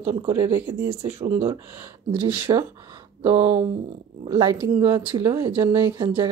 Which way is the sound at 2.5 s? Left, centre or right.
Centre.